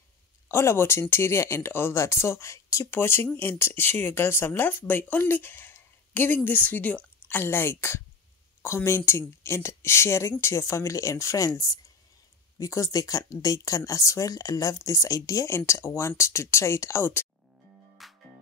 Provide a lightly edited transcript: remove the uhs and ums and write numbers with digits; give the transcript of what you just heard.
All about interior and all that. So keep watching and show your girl some love by only giving this video a like, commenting and sharing to your family and friends, because they can as well love this idea and want to try it out.